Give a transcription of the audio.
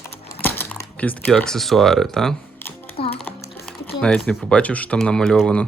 Якісь такі аксесуари, так? Так. Такі. Навіть не побачив, що там намальовано.